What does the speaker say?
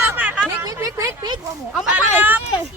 พริกพริกพริกพริกพริกเอามาใส่สิ